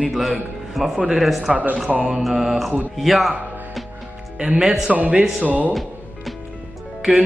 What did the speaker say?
Niet leuk. Maar voor de rest gaat dat gewoon goed. Ja, en met zo'n wissel kunnen.